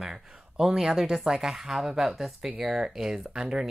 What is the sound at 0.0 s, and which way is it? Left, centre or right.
Speech, centre.